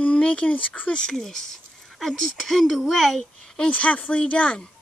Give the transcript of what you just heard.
Making his chrysalis. I just turned away and he's halfway done.